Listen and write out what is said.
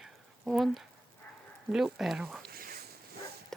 Он Blue Arrow.